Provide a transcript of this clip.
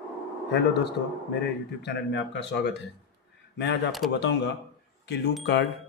Hello दोस्तों, मेरे YouTube channel में आपका स्वागत है। मैं आज आपको बताऊंगा कि लूप कार्ड।